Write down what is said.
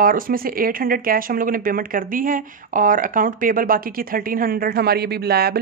और उसमें से 800 कैश हम लोगों ने पेमेंट कर दी है और अकाउंट पेबल बाकी की 1300 हमारी अभी लायबल।